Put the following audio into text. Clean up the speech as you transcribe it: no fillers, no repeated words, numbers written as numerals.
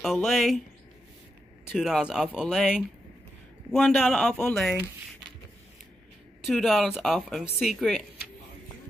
Olay, $2 off Olay, $1 off Olay, $2 off of Secret.